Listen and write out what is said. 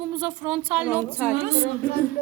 Lobumuza frontal lob diyoruz.